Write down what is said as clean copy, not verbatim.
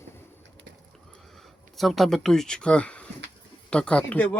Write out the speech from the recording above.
Це в тебе туєчка така тут.